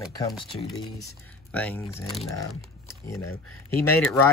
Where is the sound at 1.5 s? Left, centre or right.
Centre.